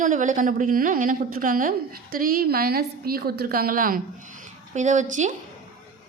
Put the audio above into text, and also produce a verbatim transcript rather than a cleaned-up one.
Value கண்டுபிடிக்கணும்னா என்ன கொடுத்துருக்காங்க? Three minus B கொடுத்துருக்காங்களா? இப்போ இதை வச்சு.